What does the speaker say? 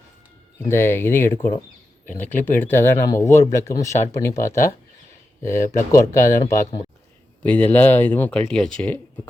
இந்த இதை எடுக்கணும். இந்த கிளிப் எடுத்தால் தான் நம்ம ஒவ்வொரு ப்ளக்கும் ஸ்டார்ட் பண்ணி பார்த்தா ப்ளக் ஒர்க் ஆகுதான்னு பார்க்க முடியும். இப்போ இது எல்லா இதுவும் கழட்டியாச்சு. இப்போ.